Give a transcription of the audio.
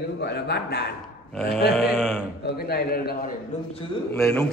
Gọi là bát đàn. À. Còn cái này là để nung sứ. Để nung.